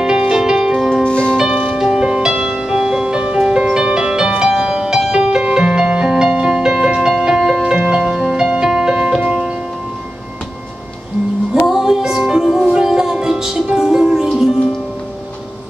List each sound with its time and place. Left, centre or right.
0.3 s music: centre
1.0 s music: left
1.3 s music: centre
9.2 s music: right
11.6 s music: centre